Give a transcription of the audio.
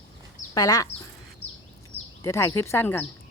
ไปละ เดี๋ยวถ่ายคลิปสั้นก่อน